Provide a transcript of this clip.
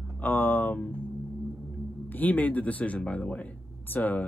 He made the decision, by the way, to